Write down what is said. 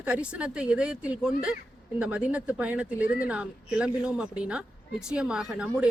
கரிசனத்தை இதயத்தில் கொண்டு இந்த மதீனத்து பயணத்திலிருந்து நாம் கிளம்பினோம் அப்படின்னா நிச்சயமாக நம்முடைய